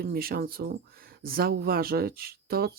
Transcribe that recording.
Miesiącu zauważyć to,